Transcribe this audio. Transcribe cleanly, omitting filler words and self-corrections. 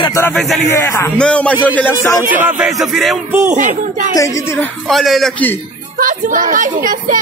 Toda vez ele erra. Não, mas hoje ele acerta. Da última vez eu virei um burro. Tem que tirar. Olha ele aqui. Faz uma mágica.